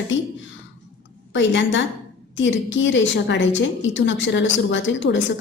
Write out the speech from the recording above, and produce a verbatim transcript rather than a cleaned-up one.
पहिल्यांदा तिरकी रेषा काढायची. इथून अक्षराला सुरुवात होईल. थोडंसं.